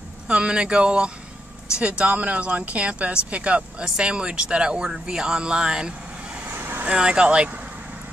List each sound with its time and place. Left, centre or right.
0.3 s speech: centre
6.5 s vehicle: right
6.9 s speech: centre